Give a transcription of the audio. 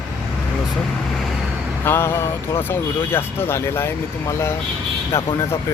थोडंसं हा थोडासा व्हिडिओ जास्त झालेला आहे, मी तुम्हाला दाखवण्याचा प्रयत्न.